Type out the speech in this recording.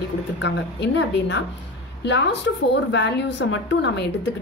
கொடுத்துருக்காங்க. என்ன அப்படின்னா, லாஸ்ட் ஃபோர் வேல்யூஸை மட்டும் நம்ம எடுத்துக்கிட்டு.